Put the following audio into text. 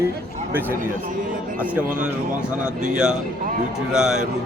বেছে নিয়েছে। আজকে মনে হয় রোমান্সানা দিয়া, বিউটি রায়,।